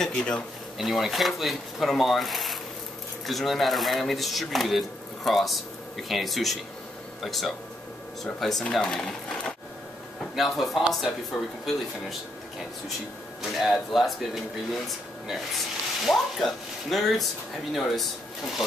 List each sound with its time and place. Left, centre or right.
0.0 s speech: centre
0.7 s speech: centre
10.3 s speech: centre
13.4 s speech: centre